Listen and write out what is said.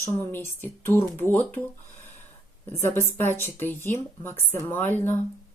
Місті турботу забезпечити їм максимально.